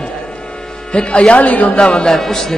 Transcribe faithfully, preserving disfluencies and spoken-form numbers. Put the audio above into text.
एक अयाली रोंदा वंदा है, पुछदे।